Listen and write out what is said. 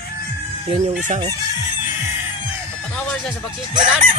Yan yung isa oh. Patanawan siya sa bakikiran.